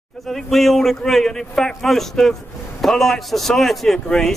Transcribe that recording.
Because I think we all agree, and in fact most of polite society agrees.